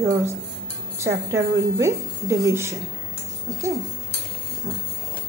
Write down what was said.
Your chapter will be division. Okay.